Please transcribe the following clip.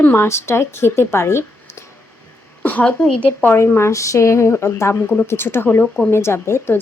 মাসটায় খেতে পারি। হয়তো ঈদের পরের মাসে দামগুলো কিছুটা হলেও কমে যাবে। তো।